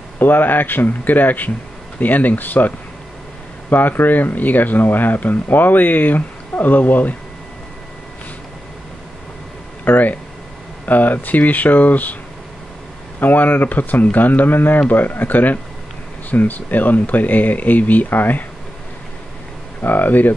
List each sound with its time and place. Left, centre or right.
0.2 s speech: left
3.7 s speech: left
9.8 s speech: left
13.2 s speech: left
19.8 s speech: left